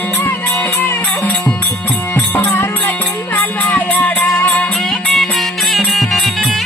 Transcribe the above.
பாருலகில் வாழ்வாயடா.